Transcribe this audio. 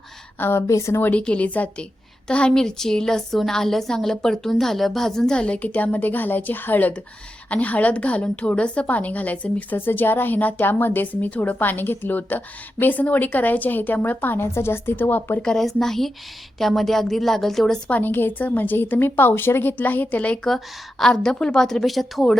बेसनवडी केली जाते. तर हा मिरची, लसूण, आलं चांगलं परतून झालं, भाजून झालं की त्यामध्ये घालायची हळद आणि हळद घालून थोडंसं पाणी घालायचं. मिक्सरचं जार आहे ना, त्यामध्येच मी थोडं पाणी घेतलं होतं. बेसनवडी करायची आहे त्यामुळे पाण्याचा जास्त इथं वापर करायचा नाही. त्यामध्ये अगदी लागेल तेवढंच पाणी घ्यायचं. म्हणजे इथं मी पावशेर घेतलं आहे, त्याला एक अर्ध फुलपात्रेपेक्षा थोडं.